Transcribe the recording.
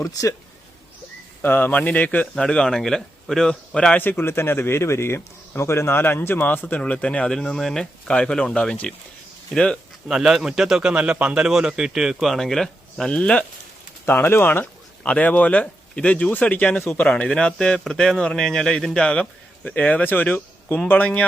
മുറിച്ച് മണ്ണിലേക്ക് നടുകയാണെങ്കിൽ ഒരാഴ്ചക്കുള്ളിൽ തന്നെ അത് വേര് വരികയും നമുക്കൊരു 4-5 മാസത്തിനുള്ളിൽ തന്നെ അതിൽ നിന്ന് തന്നെ കായ്ഫലം ഉണ്ടാവുകയും ചെയ്യും. ഇത് നല്ല മുറ്റത്തൊക്കെ നല്ല പന്തൽ പോലൊക്കെ ഇട്ട് വെക്കുകയാണെങ്കിൽ നല്ല തണലുമാണ്. അതേപോലെ ഇത് ജ്യൂസ് അടിക്കാനും സൂപ്പറാണ്. ഇതിനകത്ത് പ്രത്യേകത എന്ന് പറഞ്ഞു കഴിഞ്ഞാൽ ഇതിന്റെ അകം ഏകദേശം ഒരു കുമ്പളങ്ങ.